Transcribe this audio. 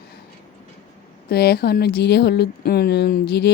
তো এখনও জিরে হলুদ জিরে।